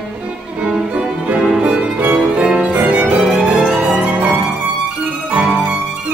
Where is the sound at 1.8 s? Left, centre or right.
Right.